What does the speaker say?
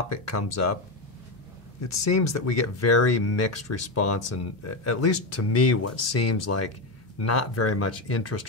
Topic comes up, it seems that we get very mixed response and, at least to me, what seems like not very much interest.